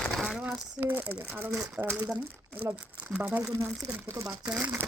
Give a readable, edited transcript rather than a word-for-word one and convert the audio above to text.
আরও আছে, এই যে আরও লোলদানি, এগুলো বাঁধার জন্য আনছি, কারণ ছোটো বাচ্চা।